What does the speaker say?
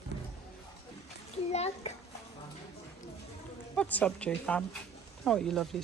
Look. What's up, JFam? How are you lovely